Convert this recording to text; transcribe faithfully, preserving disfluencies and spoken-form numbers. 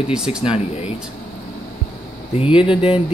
fifty-six ninety-eight. The Year